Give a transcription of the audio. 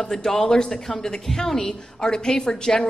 Of the dollars that come to the county are to pay for general